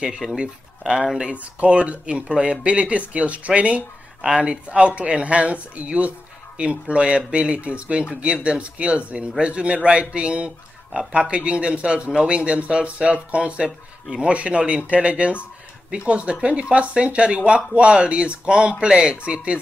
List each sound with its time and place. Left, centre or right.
0.4 s speech: right
1.3 s speech: right